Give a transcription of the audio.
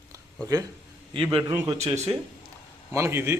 Okay, ఈ బెడ్రూమ్కి వచ్చేసి మనకి ఇది.